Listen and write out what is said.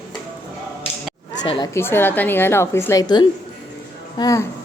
चला, किशोर आता निघाला ऑफिसला इथून. हां.